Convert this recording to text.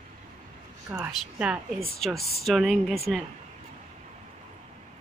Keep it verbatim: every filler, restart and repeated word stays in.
Gosh, that is just stunning, isn't it?